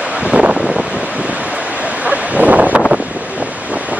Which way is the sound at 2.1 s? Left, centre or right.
Right.